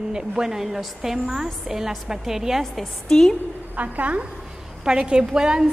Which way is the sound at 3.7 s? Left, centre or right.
Right.